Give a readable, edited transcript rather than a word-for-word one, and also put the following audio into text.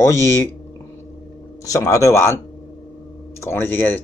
可以塞埋一堆玩，講你自己。